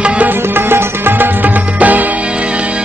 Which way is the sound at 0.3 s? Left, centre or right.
Right.